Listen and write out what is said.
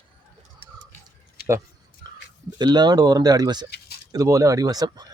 എല്ലാ ഡോറിന്റെ അടിവശം ഇതുപോലെ അടിവശം.